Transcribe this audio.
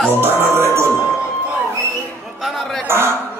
Montana Record. Montana Record.